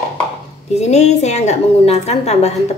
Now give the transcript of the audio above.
Di sini saya nggak menggunakan tambahan